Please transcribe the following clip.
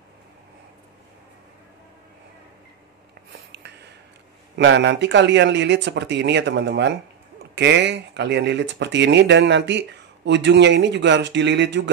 Nah, nanti kalian lilit seperti ini ya teman-teman. Oke, kalian lilit seperti ini dan nanti ujungnya ini juga harus dililit juga.